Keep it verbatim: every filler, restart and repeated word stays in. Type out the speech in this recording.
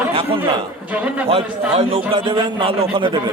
এখন না, হয় হয় নৌকা দেবেন, নাহলে ওখানে দেবেন।